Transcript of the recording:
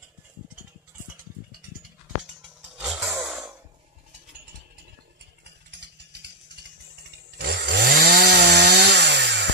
(no speech)